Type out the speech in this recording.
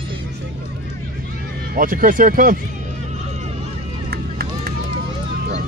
Watch it, Chris. Here it comes.